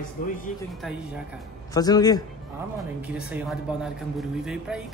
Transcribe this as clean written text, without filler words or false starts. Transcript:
Faz 2 dias que a gente tá aí já, cara. Fazendo o quê? Ah, mano, a gente queria sair lá de Balneário Camboriú e veio pra aí.